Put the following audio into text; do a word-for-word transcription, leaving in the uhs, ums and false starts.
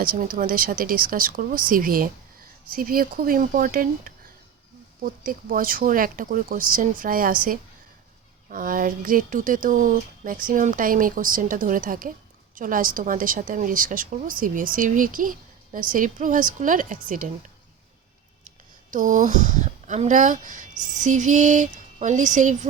আজ আমি তোমাদের সাথে ডিসকাস করব সিভিএ। সিভিএ খুব ইম্পর্ট্যান্ট, প্রত্যেক বছর একটা করে কোশ্চেন প্রায় আসে, আর গ্রেড টুতে তো ম্যাক্সিমাম টাইম এই কোশ্চেনটা ধরে থাকে। চলো, আজ তোমাদের সাথে আমি ডিসকাস করব সিভিএ। সিভিএ কি না সেরিব্রোভাস্কুলার অ্যাক্সিডেন্ট। তো আমরা CVA only cerebro.